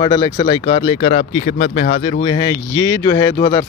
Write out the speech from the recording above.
Model XLI car लेकर आपकी खिदमत में हाजिर हुए हैं। ये जो है 2000।